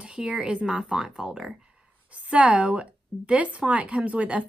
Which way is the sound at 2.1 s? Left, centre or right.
Right.